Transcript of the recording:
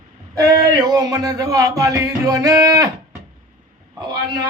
એ એવો મને જવાબ આલી જો ને. હવાના.